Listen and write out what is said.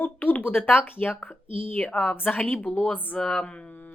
Тут буде так, як і взагалі було з.